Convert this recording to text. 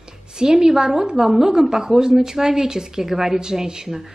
Семьи ворон во многом похожи на человеческие, говорит женщина.